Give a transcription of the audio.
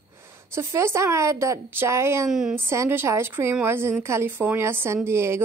So first time I had that giant sandwich ice cream was in California, San Diego.